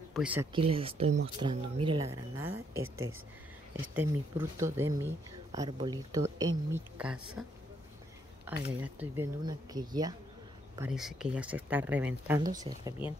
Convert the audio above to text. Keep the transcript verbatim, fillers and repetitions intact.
Pues aquí les estoy mostrando, mire la granada, este es, este es mi fruto de mi arbolito en mi casa. Ay, ya estoy viendo una que ya parece que ya se está reventando, se revienta.